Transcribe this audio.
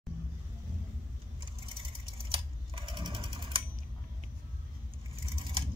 (no speech)